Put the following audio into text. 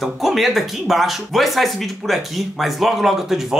Então comenta aqui embaixo. Vou encerrar esse vídeo por aqui, mas logo logo eu tô de volta.